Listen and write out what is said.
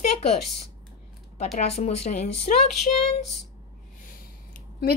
Stickers. Patras ta mustra instructions. Mi.